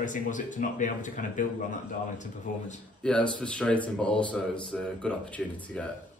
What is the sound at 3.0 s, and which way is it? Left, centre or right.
Speech, centre.